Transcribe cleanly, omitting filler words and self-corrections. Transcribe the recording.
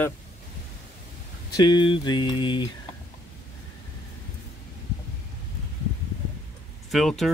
Up to the filter.